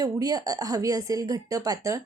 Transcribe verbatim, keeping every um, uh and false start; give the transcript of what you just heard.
जेवढी हवी असेल घट्ट पातळ.